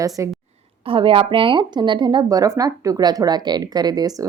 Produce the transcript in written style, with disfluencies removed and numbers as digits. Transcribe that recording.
જશે. હવે આપણે અહીંયા ઠંડા ઠંડા બરફના ટુકડા થોડાક એડ કરી દઈશું.